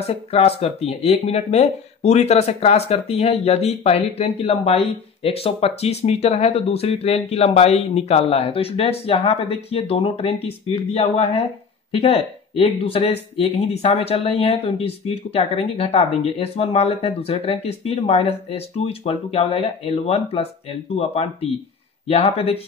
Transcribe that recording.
से क्रॉस करती है, 1 मिनट में पूरी तरह से क्रॉस करती है। यदि पहली ट्रेन की लंबाई 125 मीटर है तो दूसरी ट्रेन की लंबाई निकालना है। तो स्टूडेंट्स यहाँ पे देखिए दोनों ट्रेन की स्पीड दिया हुआ है, ठीक है, एक दूसरे एक ही दिशा में चल रही है तो उनकी स्पीड को क्या करेंगे, घटा देंगे। S1 मान लेते हैं दूसरे ट्रेन की speed minus S2 equal to क्या हो जाएगा, L1 plus L2 upon T। यहाँ पे देखिए।